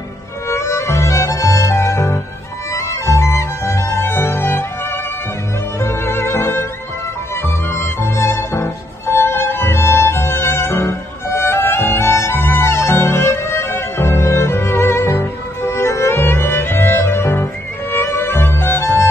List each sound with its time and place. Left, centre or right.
0.5 s music: left
5.8 s music: left